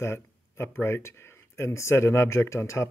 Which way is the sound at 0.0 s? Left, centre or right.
Left.